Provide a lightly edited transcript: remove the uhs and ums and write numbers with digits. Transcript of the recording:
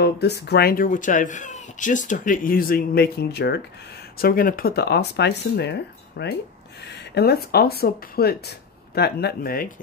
This grinder, which I've just started using, making jerk. So we're going to put the allspice in there, right? And let's also put that nutmeg.